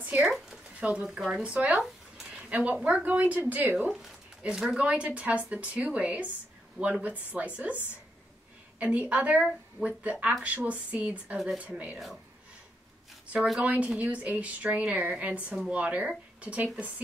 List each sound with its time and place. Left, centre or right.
0.0 s a sound: right
0.7 s speech: right
4.4 s a woman's voice: centre
13.6 s speech: centre